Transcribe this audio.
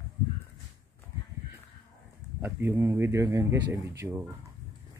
At yung weather ngayon guys ay medyo